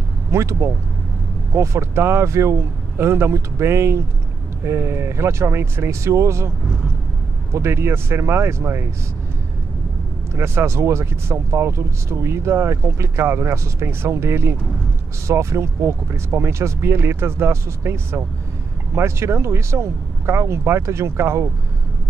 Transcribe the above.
Muito bom, confortável, anda muito bem, é relativamente silencioso. Poderia ser mais, mas nessas ruas aqui de São Paulo, tudo destruída, é complicado, né? A suspensão dele sofre um pouco, principalmente as bieletas da suspensão. Mas tirando isso, é um carro, um baita de um carro.